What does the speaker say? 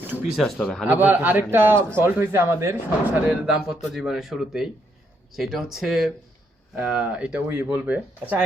একটু পিছিয়ে আসতে হবে। আবার আরেকটা ফল্ট হয়েছে আমাদের সংসারের দাম্পত্য জীবনের শুরুতেই, সেটা হচ্ছে এটা ওই বলবে। আচ্ছা।